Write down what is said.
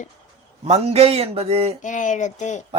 மங்கை என்பது இணை எழுத்து.